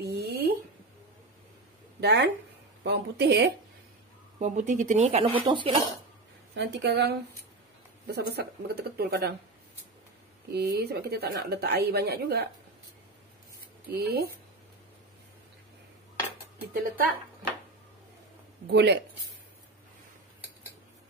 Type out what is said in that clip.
Dan bawang putih eh. Bawang putih kita ni Kak Noh potong sikit lah. Nanti kadang besar-besar berketul-ketul kadang. Okey, sebab kita tak nak letak air banyak juga. Okey. Kita letak gula.